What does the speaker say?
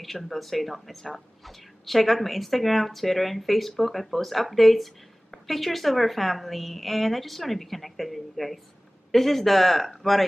Bell so you don't miss out. Check out my Instagram, Twitter, and Facebook. I post updates, pictures of our family, and I just want to be connected with you guys. This is what I